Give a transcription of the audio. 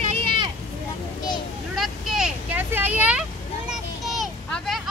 आई है? लुढ़क के। कैसे आई है? अब है।